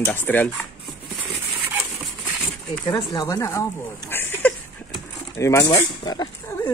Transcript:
Industrial. Eh, teras, laban na ako po. Yung manual? Para.